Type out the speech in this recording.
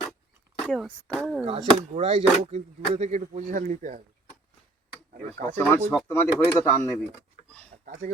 কি অবস্থা! গাছের গোড়ায় যাবো, কিন্তু দূরে থেকে একটু পজিশন নিতে হবে। আর শক্ত মাটি, শক্ত মাটি হলেই তো টান নেবি। কাছে।